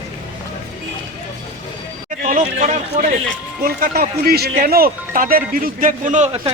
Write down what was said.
তলব করার পরে কলকাতা পুলিশ কেন তাদের বিরুদ্ধে কোনো